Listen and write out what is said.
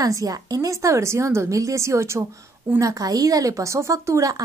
En esta versión 2018, una caída le pasó factura a